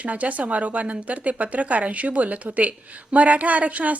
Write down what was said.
समारोपानंतर ते पत्रकारांशी बोलत होते. मराठा आरक्षणा.